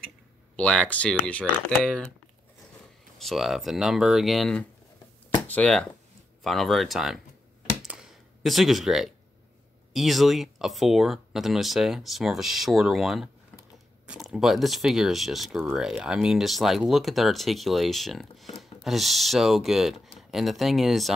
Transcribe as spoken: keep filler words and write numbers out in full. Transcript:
Black Series right there. So I have the number again. So yeah, final verdict time. This figure's great. Easily a four, nothing to say. It's more of a shorter one. But this figure is just great. I mean, just like, look at that articulation. That is so good. And the thing is,